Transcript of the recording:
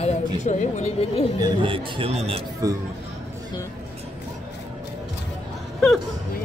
In here killing that food.